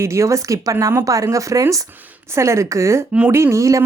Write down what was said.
வீடியோவை ஸ்கிப் பண்ணாமல் பாருங்கள் ஃப்ரெண்ட்ஸ். சிலருக்கு முடி நீளமாக